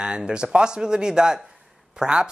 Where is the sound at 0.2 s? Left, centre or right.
Right.